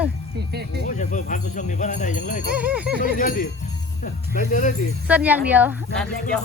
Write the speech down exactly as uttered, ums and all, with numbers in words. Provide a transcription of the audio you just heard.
โอ้ยจะเพิ่มพันช่วงนี้เพราะนั้นได้ยังเลยครับ ช่วงเดียวดิ ได้เยอะเลยดิ ส้นอย่างเดียว นั่นอย่างเดียว